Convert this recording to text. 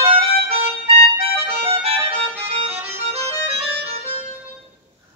(no speech)